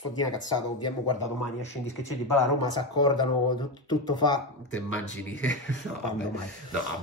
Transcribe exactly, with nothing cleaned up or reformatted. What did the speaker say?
Sto di una cazzata, ovviamente, guarda domani esce in discrezione Dybala, Roma si accordano, tutto fa. Te immagini? No, vabbè. Quando mai? No,